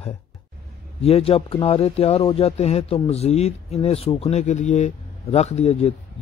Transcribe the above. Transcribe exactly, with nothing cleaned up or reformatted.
है। ये जब किनारे तैयार हो जाते हैं तो मज़ीद इन्हें सूखने के लिए रख दिया।